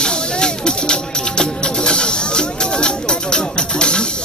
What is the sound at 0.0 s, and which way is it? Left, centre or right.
Music, left.